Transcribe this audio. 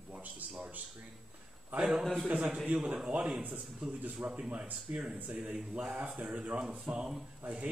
Watch this large screen. I don't, because I have to deal with an audience that's completely disrupting my experience. They laugh, they're on the phone. I hate.